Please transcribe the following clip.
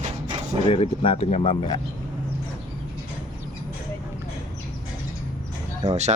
I-repeat natin yan mamaya. So, shout